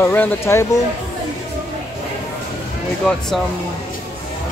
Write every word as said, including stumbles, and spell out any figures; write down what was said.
Around the table, we got some.